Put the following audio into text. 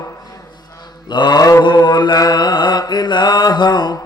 লা ইলাহা।